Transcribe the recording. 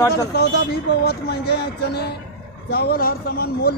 सौदा भी बहुत महंगे हैं, चने चावल हर सामान मोल।